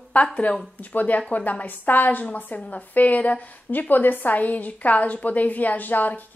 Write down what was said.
Patrão, de poder acordar mais tarde numa segunda-feira, de poder sair de casa, de poder viajar a hora que